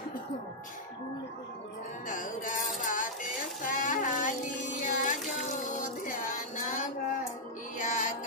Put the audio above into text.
दौरावा बेसालिया Ayodhya Nagariya.